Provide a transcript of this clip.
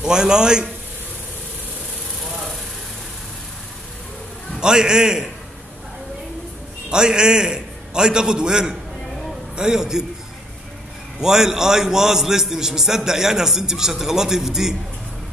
While I إيه؟ I إيه؟ I تاخد were. أيوه كده. While I was listening. مش مصدق يعني، أصل انت مش هتغلطي في دي.